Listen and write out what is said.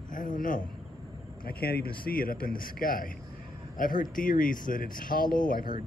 I don't know. I can't even see it up in the sky. I've heard theories that it's hollow. I've heard